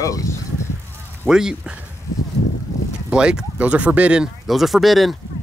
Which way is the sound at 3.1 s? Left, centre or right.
Centre.